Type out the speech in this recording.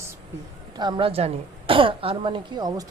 P, এটা আমরা জানি। আর মানে কি? অবস্থা।